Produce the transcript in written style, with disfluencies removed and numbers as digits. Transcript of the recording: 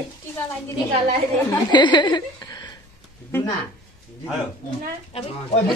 टिका लगाइदिने। टिका लगाइदिने। दुना। आयो।